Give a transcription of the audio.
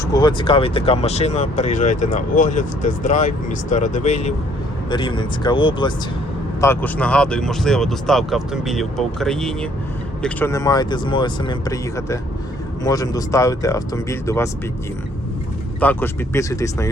Кого цікавить така машина, приїжджайте на огляд, в тест-драйв, місто Радивилів, Рівненська область. Також нагадую, можлива доставка автомобілів по Україні. Якщо не маєте змоги самим приїхати, можемо доставити автомобіль до вас під дім. Також підписуйтесь на